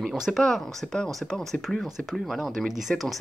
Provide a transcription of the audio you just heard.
On sait pas, on sait pas, on sait pas, on sait plus, on sait plus. Voilà, en 2017, on ne sait.